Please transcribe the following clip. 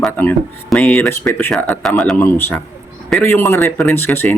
Batang yun. May respeto siya at tama lang mangusap. Pero yung mga reference kasi.